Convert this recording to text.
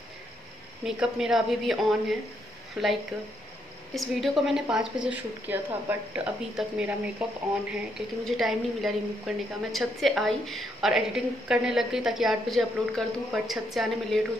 Makeup मेरा अभी भी ऑन है। लाइक इस वीडियो को मैंने 5 बजे शूट किया था, बट अभी तक मेरा मेकअप ऑन है क्योंकि मुझे टाइम नहीं मिला रिमूव करने का। मैं छत से आई और एडिटिंग करने लग गई ताकि 8 बजे अपलोड कर दूँ, बट छत से आने में लेट हो।